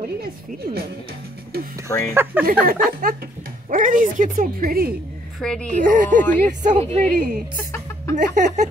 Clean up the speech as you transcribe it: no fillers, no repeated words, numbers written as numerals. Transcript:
What are you guys feeding them? Grain. Why are these kids so pretty? Pretty. Oh, you're so pretty.